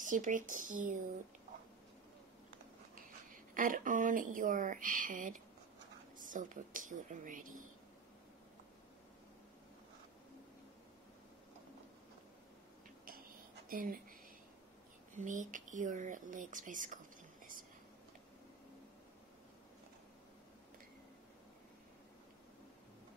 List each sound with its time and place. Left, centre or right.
0.0 s speech: right
3.3 s speech: right
13.7 s speech: right
15.1 s speech: right